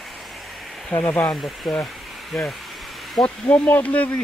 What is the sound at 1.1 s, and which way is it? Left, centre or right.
Speech, left.